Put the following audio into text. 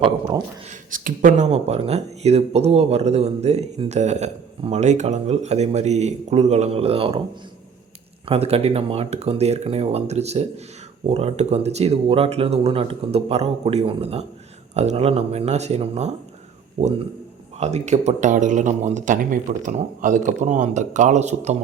பார்க்க போகிறோம். ஸ்கிப் பண்ணாமல் பாருங்கள். இது பொதுவாக வர்றது வந்து இந்த மழைக்காலங்கள், அதே மாதிரி குளிர்காலங்களில் தான் வரும். அதுக்காண்டி நம்ம ஆட்டுக்கு வந்து ஏற்கனவே வந்துருச்சு, ஒரு ஆட்டுக்கு வந்துச்சு. இது ஒரு ஆட்டிலேருந்து இன்னொரு ஆட்டுக்கு வந்து பரவக்கூடிய ஒன்று தான். அதனால் நம்ம என்ன செய்யணும்னா, பாதிக்கப்பட்ட ஆடுகளை நம்ம வந்து தனிமைப்படுத்தணும். அதுக்கப்புறம் அந்த காலை சுத்தம்.